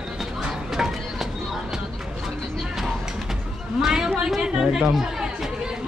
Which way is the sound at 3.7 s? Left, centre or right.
Centre.